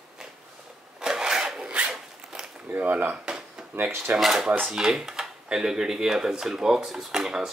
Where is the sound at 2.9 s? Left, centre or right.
Right.